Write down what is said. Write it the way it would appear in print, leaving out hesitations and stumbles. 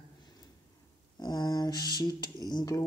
Sheet include.